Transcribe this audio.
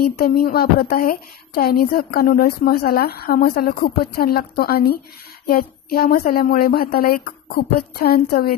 इथं मी वापरत आहे Chinese hakka noodles मसाला. हा मसाला खूपच छान लागतो आणि या मसाल्यामुळे भाताला एक खूपच छान चव येते.